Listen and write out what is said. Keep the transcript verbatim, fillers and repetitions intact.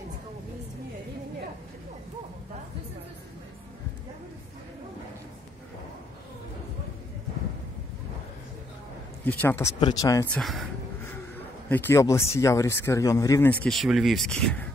Дівчата сперечаються, в якій області Яворівський район, в Рівненській чи в Львівській.